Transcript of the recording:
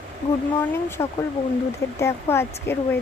Good morning সকল বন্ধুদের। দেখো আজকের।